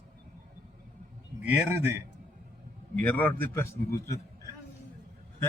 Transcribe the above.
Gear ఇది, gear road తిప్పేస్తుంది కూర్చొని.